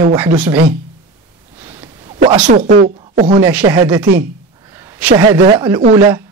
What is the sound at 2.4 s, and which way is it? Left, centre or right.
Speech, right.